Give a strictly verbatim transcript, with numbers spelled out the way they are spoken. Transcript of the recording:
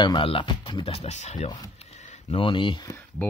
Käymään läpi. Mitäs tässä? Joo. No niin.